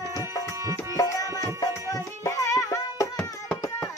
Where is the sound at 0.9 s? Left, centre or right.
Left.